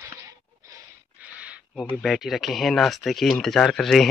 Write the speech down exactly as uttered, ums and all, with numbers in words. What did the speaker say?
वो भी बैठी रखे हैं, नाश्ते की इंतज़ार कर रहे हैं।